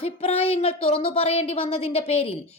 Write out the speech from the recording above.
അഭിപ്രായങ്ങൾ തുറന്നു പറയേണ്ടി വന്നതിന്റെ പേരിൽ.